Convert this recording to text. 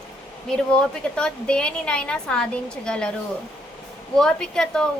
మీరు ఓపికతో దేనినైనా సాధించగలరు. ఓపికతో.